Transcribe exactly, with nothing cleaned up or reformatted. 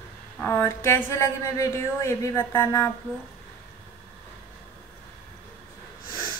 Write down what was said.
और कैसे लगी मेरी वीडियो ये भी बताना आप लोग।